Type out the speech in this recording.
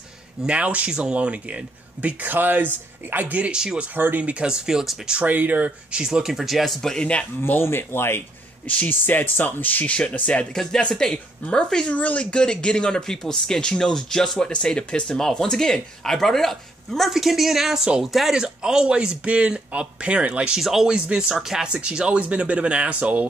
Now she's alone again. Because I get it, she was hurting because Felix betrayed her. She's looking for Jess, but in that moment, like, she said something she shouldn't have said. Because that's the thing. Murphy's really good at getting under people's skin. She knows just what to say to piss them off. Once again, I brought it up. Murphy can be an asshole. That has always been apparent. Like, she's always been sarcastic. She's always been a bit of an asshole.